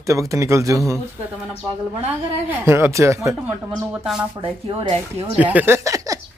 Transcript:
वक्त निकल जाऊँ। पूछ के तो मैंने पागल बना कर है। अच्छा। मोट मोट मनु बताना पड़े कि हो रहा है, कि हो रहा है।